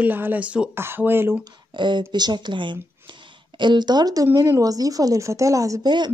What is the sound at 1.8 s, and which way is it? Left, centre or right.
A woman's voice, right.